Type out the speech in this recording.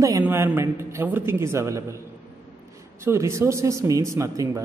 The environment, everything is available. So resources means nothing but